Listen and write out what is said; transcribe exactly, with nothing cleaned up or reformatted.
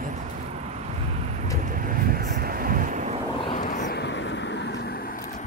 Нет. Это.